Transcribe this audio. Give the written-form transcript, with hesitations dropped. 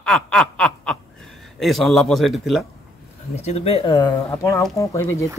ଏଇ ସଂଳାପ ସେଇଠି ଥିଲା। ନିଶ୍ଚିତ ରୂପେ ଆପଣ ଆଉ କ'ଣ କହିବେ, ଯେହେତୁ?